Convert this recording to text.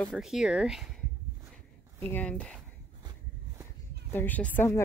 Over here, and there's just some that